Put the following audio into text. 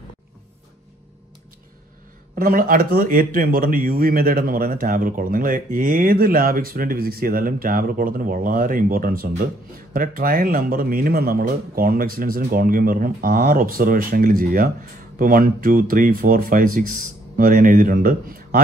അപ്പോൾ നമ്മൾ അടുത്തത് ഏറ്റവും important UV method എന്ന് പറയുന്ന ടാബുലർ കോളം. നിങ്ങൾ ഏത് lab experiment physics ചെയ്താലും ടാബുലർ കോളത്തിന് വളരെ ഇമ്പോർട്ടൻസ് ഉണ്ട്. അതായത് trial number minimum നമ്മൾ കോൺവെക്സ് ലെൻസിനും കോൺകേവ് മിററിനും 6 ഒബ്സർവേഷനെങ്കിലും ചെയ്യുക. ഇപ്പോൾ 1 2 3 4 5 6 എന്ന് വരെ ഞാൻ എഴുതിയിട്ടുണ്ട്. ആ.